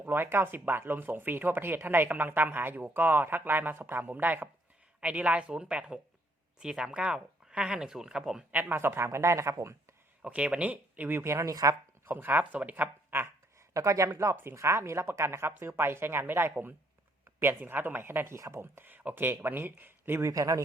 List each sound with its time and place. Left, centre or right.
0.0 s speech: right; by 8.4 s centre
8.5 s speech: right
10.2 s speech: centre; by 11.5 s right
11.5 s speech: right
12.0 s speech: right
13.7 s speech: right
20.2 s speech: right